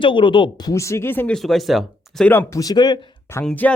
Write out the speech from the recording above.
적으로도 부식이 생길 수가 있어요. 그래서 이러한 부식을 방지하는